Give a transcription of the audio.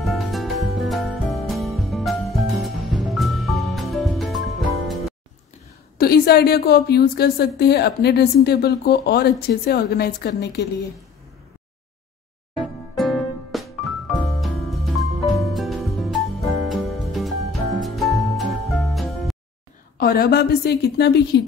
तो इस आइडिया को आप यूज़ कर सकते हैं अपने ड्रेसिंग टेबल को और अच्छे से ऑर्गेनाइज करने के लिए। और अब आप इसे कितना भी खींच